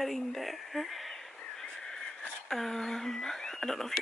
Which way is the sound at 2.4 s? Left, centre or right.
Centre.